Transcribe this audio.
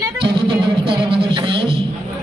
চতুর্থ পুরস্কার আমাদের শেষ।